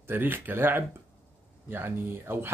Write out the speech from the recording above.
تاريخ كلاعب يعني أو.